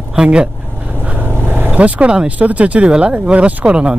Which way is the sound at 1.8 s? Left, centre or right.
Right.